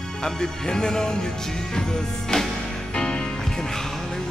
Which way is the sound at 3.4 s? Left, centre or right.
Centre.